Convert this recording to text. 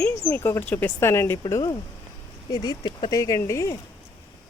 మీకు ఒకటి చూపిస్తానండి ఇప్పుడు. ఇది తిప్పతీగండి.